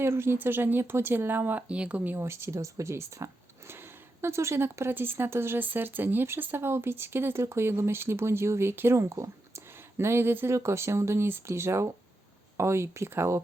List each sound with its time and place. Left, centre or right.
0.0 s speech: right
1.6 s speech: centre
2.1 s speech: right